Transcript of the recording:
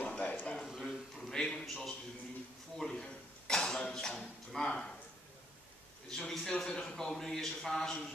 Een bijdrage. De problemen zoals die er nu voor liggen, om daar iets van te maken. Het is ook niet veel verder gekomen in de eerste fase.